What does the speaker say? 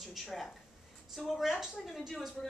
Track. So what we're actually going to do is we're